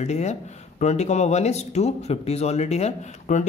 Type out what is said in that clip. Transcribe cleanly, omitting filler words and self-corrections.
Here 20 comma 1 is 2, 50 is already here. 20.